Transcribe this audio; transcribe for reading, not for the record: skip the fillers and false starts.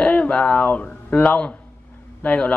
Vào lông, đây gọi là.